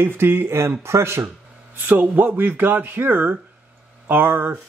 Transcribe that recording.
Safety and pressure. So what we've got here are